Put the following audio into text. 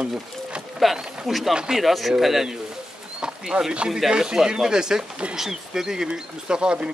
Ben kuştan biraz şüpheleniyorum. Bir Abi şimdi göğsü 20 var bak. desek bu kuşun dediği gibi Mustafa abinin.